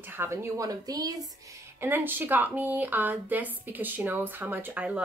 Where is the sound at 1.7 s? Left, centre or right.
Right.